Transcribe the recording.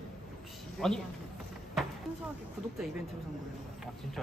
역시 아니. 순수하게 구독자 이벤트로 산 거예요. 아, 진짜.